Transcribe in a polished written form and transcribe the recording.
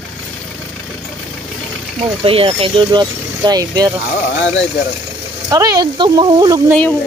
Mo pa ya kay duduha driver. Oo, driver. Aray, ito, mahulog na yung